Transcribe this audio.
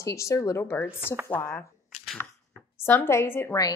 Teach their little birds to fly. Some days it rains.